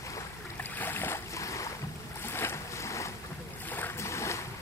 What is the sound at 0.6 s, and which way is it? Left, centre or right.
Boat, left.